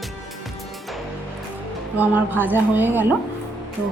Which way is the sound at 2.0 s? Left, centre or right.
Centre.